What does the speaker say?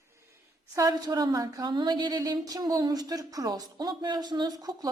Sabit oranlar kanununa gelelim. Kim bulmuştur? Proust. Unutmuyorsunuz, kukla.